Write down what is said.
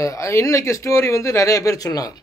இன்றைக்கி ஸ்டோரி வந்து நிறைய பேர் சொன்னாங்க.